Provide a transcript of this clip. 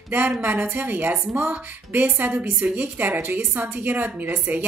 در مناطقی از ماه به 121 درجه سانتیگراد می‌رسه.